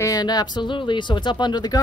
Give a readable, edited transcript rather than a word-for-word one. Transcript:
And absolutely, so it's up under the